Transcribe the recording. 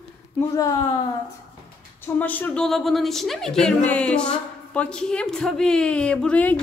Murat. Çamaşır dolabının içine mi girmiş? Bakayım tabii. Buraya.